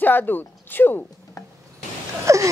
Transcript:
જાદુ છું.